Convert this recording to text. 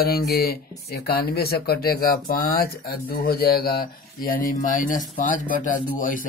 करेंगे 91 से कटेगा 5 और 2 हो जाएगा, यानी -5/2 ऐसा।